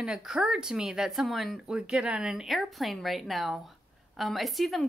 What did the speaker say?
It occurred to me that someone would get on an airplane right now. I see them